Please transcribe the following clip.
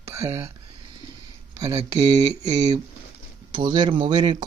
Para que poder mover el